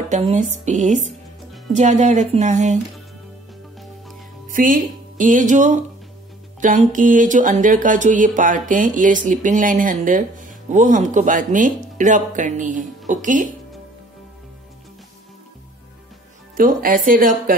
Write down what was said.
Bottom में space ज्यादा रखना है। फिर ये जो ट्रंक की ये जो अंदर का जो ये पार्ट है, ये स्लीपिंग लाइन है अंदर, वो हमको बाद में रब करनी है। ओके, तो ऐसे रब कर।